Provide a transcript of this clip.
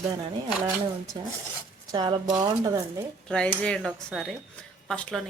వద్దనని అలానే ఉంచా. చాలా బాగుంటుందండి, ట్రై చేయండి ఒకసారి. ఫస్ట్లో.